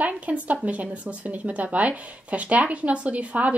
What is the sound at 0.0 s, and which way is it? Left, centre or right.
Speech, right.